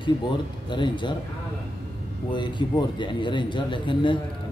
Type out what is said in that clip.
Keyboard arranger و keyboard يعني arranger، لكنه.